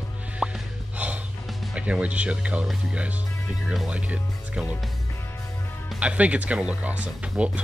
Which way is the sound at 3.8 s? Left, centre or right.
Right.